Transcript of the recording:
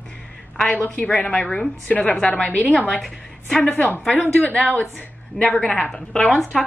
I low-key ran to my room as soon as I was out of my meeting. I'm like, it's time to film. If I don't do it now, it's never gonna happen. But I wanted to talk